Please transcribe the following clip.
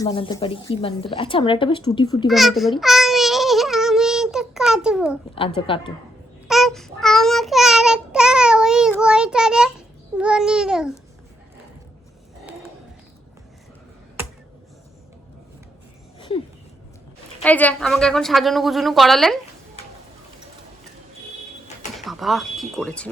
বানাতে পারি, কি বানাতে পারি? আচ্ছা, আমরা একটা বেশ টুটি ফুটি বানাতে পারি। আমি এটা কাটবো। আচ্ছা, কাটো। আর আমাকে আরেকটা ওই গইটারে বানিয়ে দাও। এই যে আমাকে এখন সাজানো গুজুনো করালেন। বাবা, কি করেছেন।